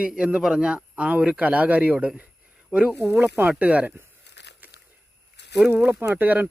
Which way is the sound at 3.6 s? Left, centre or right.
Right.